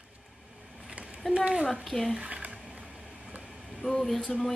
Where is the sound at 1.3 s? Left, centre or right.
Right.